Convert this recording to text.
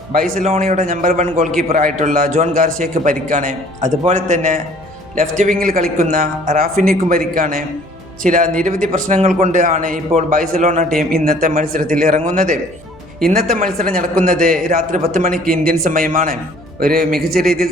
ബാഴ്സലോണയുടെ number 1 goal കീപ്പറായിട്ടുള്ള John ഗാർഷ്യയ്ക്ക് പരിക്കാണ്. അതുപോലെ തന്നെ ലെഫ്റ്റ് വിങ്ങിൽ കളിക്കുന്ന റാഫിനിക്കും പരിക്കാണ്. ചില നിരവധി പ്രശ്നങ്ങൾ കൊണ്ട് ആണ് ഇപ്പോൾ ബാഴ്സലോണ ടീം ഇന്നത്തെ മത്സരത്തിൽ ഇറങ്ങുന്നത്. ഇന്നത്തെ മത്സരം നടക്കുന്നത് രാത്രി 10 മണിക്ക് ഇന്ത്യൻ സമയമാണ്. ഒരു മികച്ച രീതിയിൽ.